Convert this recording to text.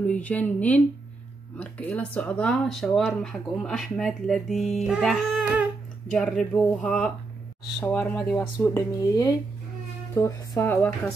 Yujanin. Marka ila socdaa shawaarma xagga Um Axmed ladiida, jaribuuha. Shawaarmadii waa soo dhameeyey, tuxfa waa kaas.